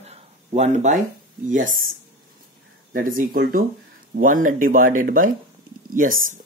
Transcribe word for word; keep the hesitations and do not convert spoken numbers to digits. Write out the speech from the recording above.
One by S, that is equal to one divided by S.